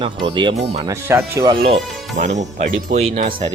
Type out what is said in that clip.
హృదయము, మనస్సాక్షి వల్ల మనము పడిపోయినా సరే.